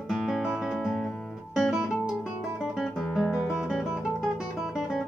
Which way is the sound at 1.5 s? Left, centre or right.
Centre.